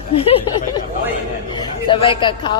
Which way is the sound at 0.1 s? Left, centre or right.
Left.